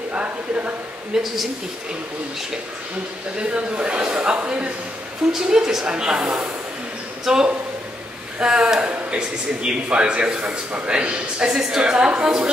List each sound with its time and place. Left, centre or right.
0.1 s a man's voice: right
1.1 s speech: centre
3.3 s a man's voice: right
5.3 s a woman's voice: centre